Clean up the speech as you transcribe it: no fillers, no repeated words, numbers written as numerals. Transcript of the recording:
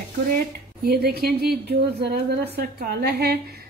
Decorate. ये देखें जी, जो ज़रा ज़रा सा काला है।